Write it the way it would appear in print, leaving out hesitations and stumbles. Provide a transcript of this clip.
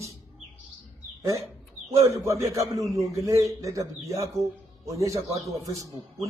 Eh? Wewe nilikwambia kabla uniongelee, leta bibi yako, onyesha kwa watu wa Facebook.